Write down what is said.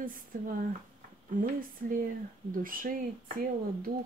Единство мысли, души, тела, духа.